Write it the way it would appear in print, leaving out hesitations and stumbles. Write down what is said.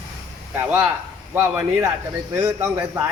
แต่ว่าวันนี้ล่ะจะไปซื้อต้องสายๆ